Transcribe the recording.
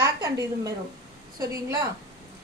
Black and இது maroon, சரிங்களா?